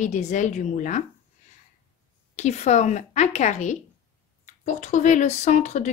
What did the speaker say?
Des ailes du moulin qui forment un carré. Pour trouver le centre du